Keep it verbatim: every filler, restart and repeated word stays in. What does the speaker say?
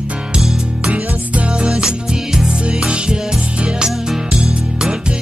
Ты осталась птицей счастья, только.